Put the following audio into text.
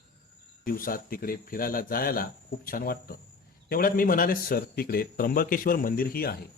दिवसात तिकडे फिरायला जायला खूप छान वाटतं. तेवढ्यात मी म्हणाले, सर, तिकडे त्र्यंबकेश्वर मंदिरही आहे.